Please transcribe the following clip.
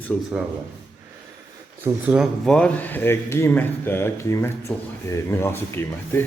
Çılçıraq var. Çılçıraq var. Qiymət çox münasib qiymətdir.